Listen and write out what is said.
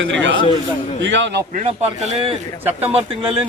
ಈಗ ನಾವು freedom park ಅಲ್ಲಿ ಸೆಪ್ಟೆಂಬರ್ ತಿಂಗಳಲ್ಲಿ.